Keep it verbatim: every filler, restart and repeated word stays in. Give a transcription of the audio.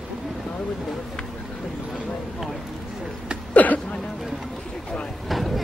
I wouldn't do it. I know.